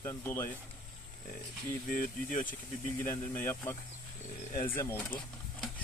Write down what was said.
Dolayı bir video çekip bir bilgilendirme yapmak elzem oldu.